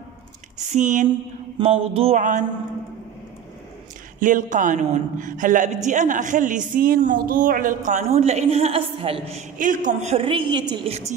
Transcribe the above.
س موضوعا للقانون. هلأ بدي أنا أخلي س موضوع للقانون لأنها أسهل، إلكم حرية الاختيار.